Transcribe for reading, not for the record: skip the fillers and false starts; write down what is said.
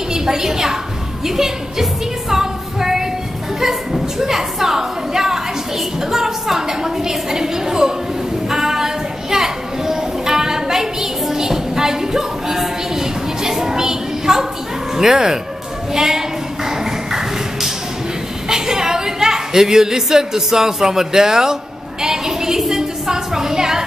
Bulimia. You can just sing a song for, because through that song, there are actually a lot of songs that motivates other people. That by being skinny, you don't be skinny, you just be healthy. And with that, If you listen to songs from Adele, and if you listen to songs from Adele,